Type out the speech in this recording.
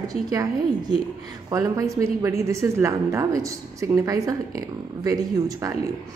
क्या है ये कॉलम वाइज मेरी बड़ी, this is lambda which signifies a very huge value.